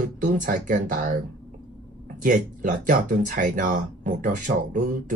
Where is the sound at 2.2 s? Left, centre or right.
Right.